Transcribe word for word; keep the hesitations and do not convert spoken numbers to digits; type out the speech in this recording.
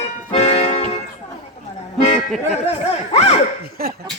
రే, రే, రే.